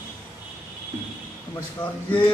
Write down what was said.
नमस्कार, ये।